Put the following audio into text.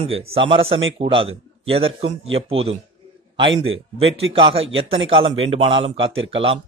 4. சமரசமே கூடாது, எதற்கும் எப்போதும். 5. வெற்றிக்காக எத்தனை காலம் வேண்டுமானாலும் காத்திருக்கலாம்.